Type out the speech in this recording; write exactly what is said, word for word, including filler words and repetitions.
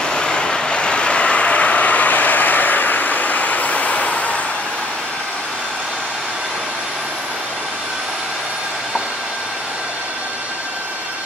(no speech)